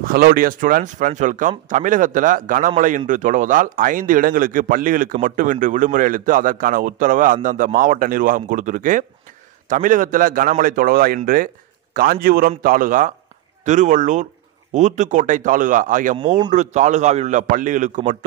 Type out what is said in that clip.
Hello dear students, friends, welcome. தமிழகத்தில் கனமழை இன்று தொடர்வதால் 5 இடங்களுக்கு பள்ளிகளுக்கு மட்டும் இன்று விடுமுறை அளித்து அதற்கான உத்தரவை அந்தந்த மாவட்ட நிர்வாகம் கொடுத்துருக்கு. தமிழகத்தில் கனமழை தொடர்வதா என்று காஞ்சிபுரம் தாலுகா, திருவள்ளூர், ஊத்துக்கோட்டை தாலுகா ஆகிய 3 தாலுகாவில் உள்ள பள்ளிகளுக்கு மட்டும்.